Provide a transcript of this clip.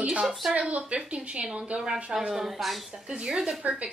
You should start a little thrifting channel and go around Charlottesville and find stuff, because you're the perfect